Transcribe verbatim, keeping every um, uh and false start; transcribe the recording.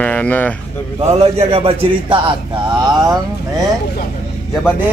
Ngana. Kalau jaga bacerita akang, eh, jaga.